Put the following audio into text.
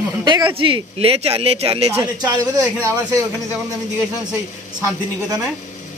ঠিক আছে, লে চল লে চল লে চল। চল। এখানে আবার সেই ওখানে যখন আমি জিজ্ঞেসলাম সেই শান্তিনিকেতনে।